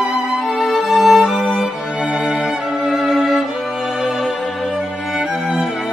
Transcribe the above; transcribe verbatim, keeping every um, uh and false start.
(no speech)